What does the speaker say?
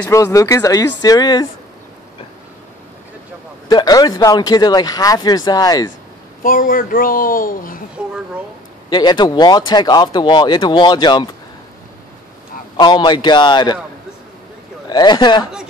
Bros Lucas, are you serious? The Earthbound kids are like half your size. Forward roll. Forward roll? Yeah, you have to wall tech off the wall. You have to wall jump. Oh my god. Damn, this is ridiculous. How did I